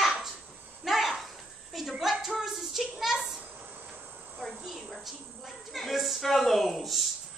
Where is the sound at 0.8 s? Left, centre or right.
Centre.